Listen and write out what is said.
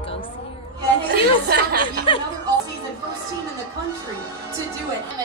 Go Sierra. Yeah, another all-season first team in the country to do it.